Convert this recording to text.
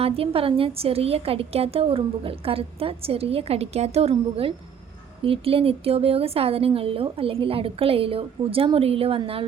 ആദ്യം പറഞ്ഞ ചെറിയ കടിക്കാത്ത ഉറുമ്പുകൾ, കറുത്ത ചെറിയ കടിക്കാത്ത ഉറുമ്പുകൾ വീട്ടിലെ നിത്യോപയോഗ സാധനങ്ങളിലോ അല്ലെങ്കിൽ അടുക്കളയിലോ പൂജാമുറിയിലോ വന്നാൽ.